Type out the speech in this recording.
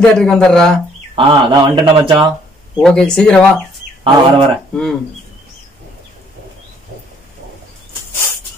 தியேட்டருக்கு வந்துடுறா. அதான் வந்துட்டேன்டா மச்சான். ஓகே, சீக்கிரம் வா. வரேன் வரேன். ம்.